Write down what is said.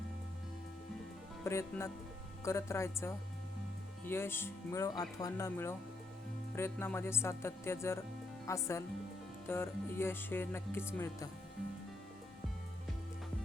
प्रयत्न करत राहायचं. यश मिळो अथवा न मिळो, प्रयत्नामध्ये सातत्य जर असेल तर यश हे नक्कीच मिळतं.